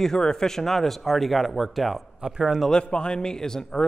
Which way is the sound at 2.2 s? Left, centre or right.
Centre.